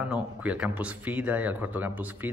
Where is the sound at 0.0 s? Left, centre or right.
Centre.